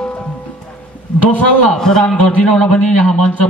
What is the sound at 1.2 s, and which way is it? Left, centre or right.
A man's voice, left.